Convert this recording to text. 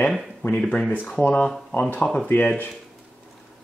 Then we need to bring this corner on top of the edge.